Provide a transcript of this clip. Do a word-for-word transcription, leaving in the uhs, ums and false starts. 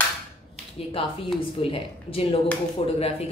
ये काफ़ी यूज़फुल है जिन लोगों को फोटोग्राफी।